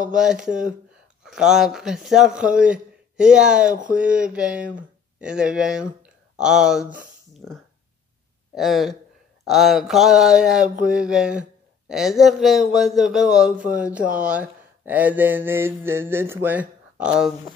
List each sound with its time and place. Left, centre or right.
0.1 s speech: centre